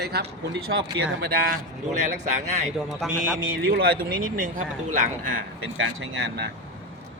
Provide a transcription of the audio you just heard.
เลยครับคนที่ชอบเกียร์ธรรมดา ดูแลรักษาง่าย มีโดนมาบ้างนะครับ มีริ้วรอยตรงนี้นิดนึงครับประตูหลังเป็นการใช้งานมา